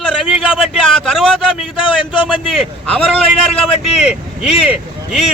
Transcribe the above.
రవి కాబట్టి ఆ తర్వాత మిగతా ఎంతో మంది అమరులైనారు కాబట్టి ఈ